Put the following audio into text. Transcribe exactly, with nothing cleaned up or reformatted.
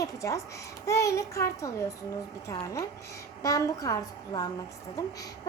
Yapacağız. Böyle kart alıyorsunuz bir tane. Ben bu kartı kullanmak istedim.